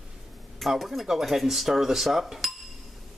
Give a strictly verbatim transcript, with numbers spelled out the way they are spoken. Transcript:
Uh, we're gonna go ahead and stir this up.